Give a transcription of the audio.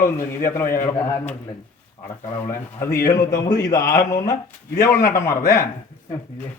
வந்துங்க. இது எத்தனை விலை? 600 இல்லைங்க. அட கடவுளே, அது 750, இது 600ன்னா இது எவ்வளோ நட்டம் மாறுதே?